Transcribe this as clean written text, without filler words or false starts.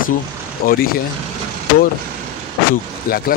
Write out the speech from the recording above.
Su origen por la clase.